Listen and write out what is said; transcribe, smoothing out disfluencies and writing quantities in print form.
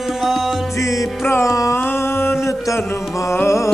جی پران تن مال۔